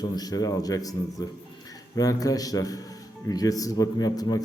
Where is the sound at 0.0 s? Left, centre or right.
Centre.